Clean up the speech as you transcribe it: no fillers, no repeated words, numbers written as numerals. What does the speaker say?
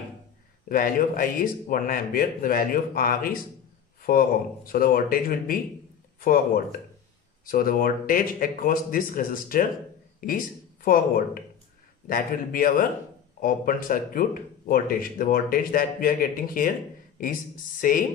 The value of I is 1 ampere. The value of R is 4 ohm. So the voltage will be 4 volt. So the voltage across this resistor is 4 volt. That will be our open circuit voltage. The voltage that we are getting here is same.